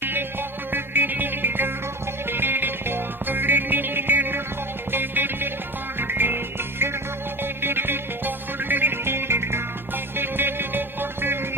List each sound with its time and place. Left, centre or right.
0.7 s music: right